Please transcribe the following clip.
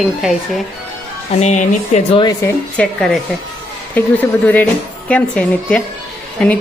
થાય છે અને નિત્ય જોવે છે, ચેક કરે છે. થઈ ગયું છે બધું રેડી? કેમ છે નિત્ય?